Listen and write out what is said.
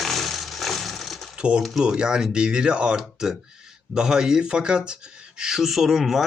Torklu, yani deviri arttı. Daha iyi, fakat şu sorun var.